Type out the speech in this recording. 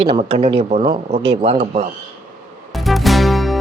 நம்ம கண்டினியூ பண்ணோம். ஓகே, வாங்க போகலாம்.